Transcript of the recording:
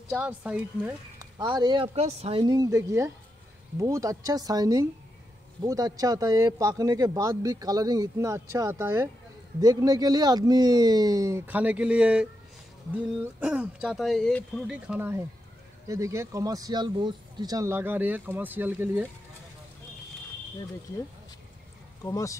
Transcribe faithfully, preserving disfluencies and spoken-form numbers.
चार साइड में। और ये आपका शाइनिंग देखिए, बहुत अच्छा शाइनिंग, बहुत अच्छा आता है। ये पकने के बाद भी कलरिंग इतना अच्छा आता है, देखने के लिए आदमी खाने के लिए दिल चाहता है, ये फ्रूट ही खाना है। ये देखिए कमर्शियल बहुत किसान लगा रहे हैं कमर्शियल के लिए। ये देखिए कमर्शियल।